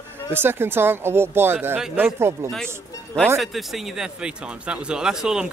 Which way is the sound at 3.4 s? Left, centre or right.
Centre.